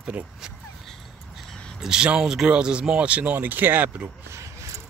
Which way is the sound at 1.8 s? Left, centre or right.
Centre.